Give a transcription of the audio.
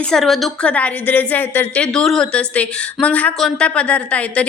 सर्व दुःख दारिद्र्य जे आहे तर ते दूर होत असते. मग हा कोणता पदार्थ आहे? तर